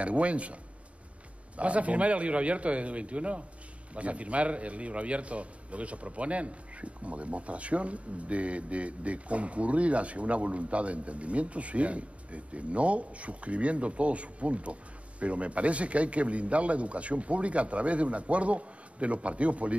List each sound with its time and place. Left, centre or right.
0.0 s a man's voice: right
1.6 s a man's voice: right